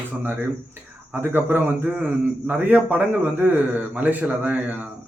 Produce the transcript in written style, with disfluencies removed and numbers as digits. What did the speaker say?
சொன்னார். அதுக்கப்புறம் வந்து நிறைய படங்கள் வந்து மலேசியாவில் தான்.